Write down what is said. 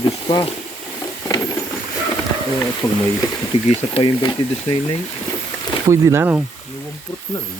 Dos pa. Oh, pag may tigisa pa yung 22 na yun ay. Pwede na, no? May 1/4 na rin.